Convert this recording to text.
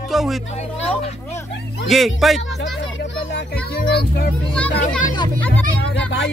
Kawit. Ge, fight. Shout out ka pala kay Jerome Carpita.